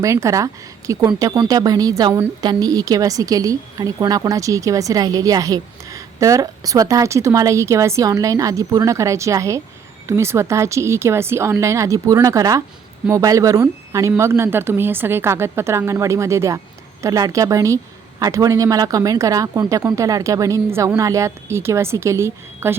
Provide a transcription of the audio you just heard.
Comment करा की कोणत्या कोणत्या बहिणी जाऊन त्यांनी eKYC केली आणि कोणाकोणाची eKYC राहिलेली आहे. तर स्वतःची तुम्हाला eKYC online आधी पूर्ण करायची आहे. तुम्ही स्वतःची eKYC online आधी पूर्ण करा मोबाईलवरून आणि मग नंतर तुम्ही हे सगळे कागदपत्र अंगणवाडीमध्ये द्या. तर लाडक्या बहिणी, आठवणीने मला कमेंट करा कोणत्या कोणत्या लाडक्या बहिणी जाऊन आल्यात, eKYC केली, कशा.